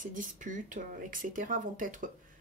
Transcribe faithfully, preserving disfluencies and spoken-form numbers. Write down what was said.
Ces disputes, euh, et cetera vont être